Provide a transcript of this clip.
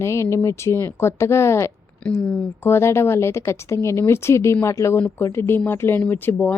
ఎండుమిర్చి కొత్తగా కోదాడ వాళ్ళైతే ఖచ్చితంగా ఎండుమిర్చి డీమార్ట్లో కొనుక్కోండి. డీమార్ట్లో ఎండుమిర్చి బాగుంటాయి.